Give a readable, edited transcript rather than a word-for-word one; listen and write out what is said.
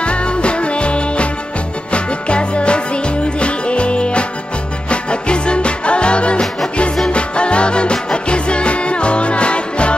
The land with castles in the air. A kissing, a loving, a kissing, a loving, a kissing all night long.